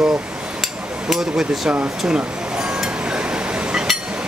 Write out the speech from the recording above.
Go good with this tuna.